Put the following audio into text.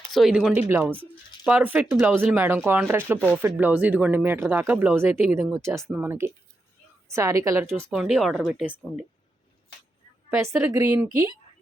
So ఇదిగోండి blouse, perfect బ్లౌజులు madam, కాంట్రాస్ట్లో పర్ఫెక్ట్ బ్లౌజ్. ఇదిగోండి, మీటర్ దాకా బ్లౌజ్ అయితే ఈ విధంగా వచ్చేస్తుంది మనకి. శారీ కలర్ చూసుకోండి, ఆర్డర్ పెట్టేసుకోండి. పెసర గ్రీన్కి.